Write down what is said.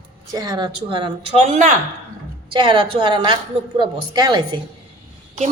চেহারা চুহারা ছন্না, চেহারা চুহারা নাক নুক পুরো বসকা লাইছে।